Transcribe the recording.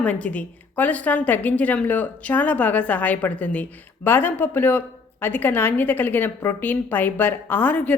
మంచిది. కొలెస్ట్రాల్ తగ్గించడంలో చాలా బాగా సహాయపడుతుంది. బాదం పప్పులో అధిక నాణ్యత కలిగిన ప్రోటీన్, ఫైబర్, ఆరోగ్య.